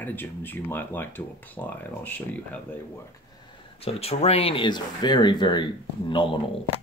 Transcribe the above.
Stratagems you might like to apply, and I'll show you how they work. So the terrain is very, very nominal.